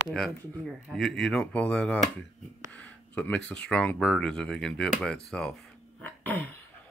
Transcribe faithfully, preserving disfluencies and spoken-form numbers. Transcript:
Yeah. Pay attention to your happy. You, you don't pull that off. That's what makes a strong bird, is if it can do it by itself.